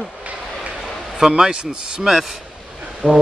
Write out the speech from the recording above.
For Mason Smith.